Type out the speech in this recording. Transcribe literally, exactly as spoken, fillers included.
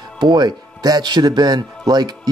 Boy, that should have been like,